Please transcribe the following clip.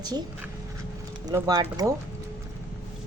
এগুলো বাটবো।